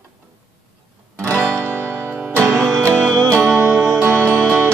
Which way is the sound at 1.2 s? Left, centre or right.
Right.